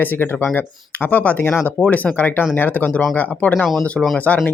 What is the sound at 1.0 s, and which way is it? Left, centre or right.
Speech, left.